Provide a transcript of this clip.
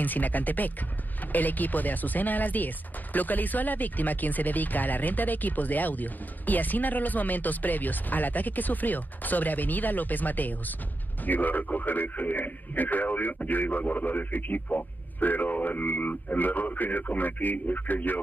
En Zinacantepec, el equipo de Azucena a las 10 localizó a la víctima, quien se dedica a la renta de equipos de audio, y así narró los momentos previos al ataque que sufrió sobre Avenida López Mateos. Iba a recoger ese audio, yo iba a guardar ese equipo, pero el error que yo cometí es que yo